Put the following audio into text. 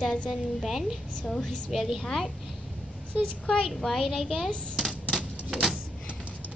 Doesn't bend, so it's really hard. So it's quite wide, I guess. Just.